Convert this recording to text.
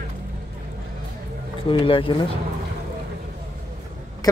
Ko'ringlar, akalar.